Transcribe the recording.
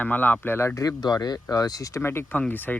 टायमाला आपल्याला ड्रीपद्वारे systematic fungicide.